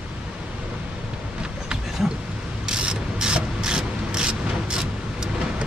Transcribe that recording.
That's better.